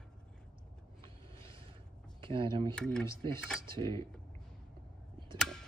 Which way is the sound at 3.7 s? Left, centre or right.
Right.